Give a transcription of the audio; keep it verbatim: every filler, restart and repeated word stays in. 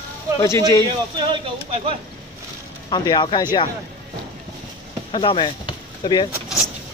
灰晶晶，最后一个五百块。放条看一下，看到没？这边。